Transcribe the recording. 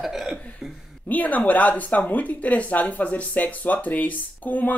Minha namorada está muito interessada em fazer sexo a três com uma